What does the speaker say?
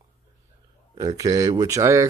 Okay, which I